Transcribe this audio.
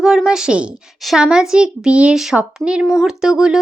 মাসেই সামাজিক বিয়ের স্বপ্নের মুহূর্তগুলো।